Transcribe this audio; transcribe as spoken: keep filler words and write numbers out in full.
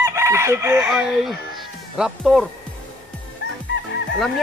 Ito po ay Raptor. Alam niyo